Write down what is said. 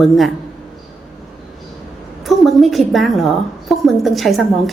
มึงอะ พวกมึงไม่คิดบ้างเหรอ พวกมึงต้องใช้สมอง